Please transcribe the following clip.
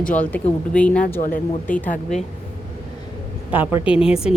জল থেকে উঠবেই না, জলের মধ্যেই থাকবে। তারপর টেনে হেসে।